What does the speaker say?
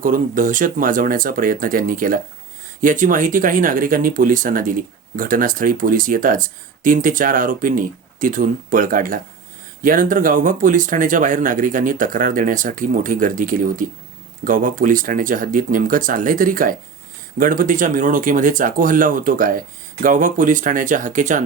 करून दहशत माजवण्याचा प्रयत्न त्यांनी केला. याची माहिती काही नागरिकांनी पोलिसांना दिली. घटनास्थळी पोलीस येताच 3 ते 4 आरोपींनी तिथून पळ काढला. यानंतर गावभाग पोलीस ठाण्याच्या बाहेर नागरिकांनी तक्रार देण्यासाठी मोठी गर्दी केली होती. गावभाग पोलीस ठाण्याच्या हद्दीत नेमकं चाललंय तरी काय? गणपतीच्या मिरवणुकीमध्ये चाकू हल्ला होतो काय? गावभाग पोलीस ठाण्याच्या हाकेच्या.